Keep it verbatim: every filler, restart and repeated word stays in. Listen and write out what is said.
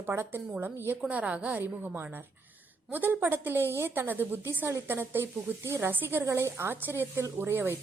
படத்தின் மூலம் இயக்குனராக அறிமுகமானார். முதல் படத்திலேயே தனது புத்திசாலித்தனத்தை புகுத்தி ரசிகர்களை ஆச்சரியத்தில் உறைய வைத்தார்.